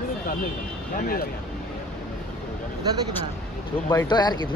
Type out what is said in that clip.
इधर देखिए मैम। चुप बैठो यार, कितना।